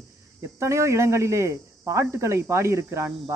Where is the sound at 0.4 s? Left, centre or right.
Right.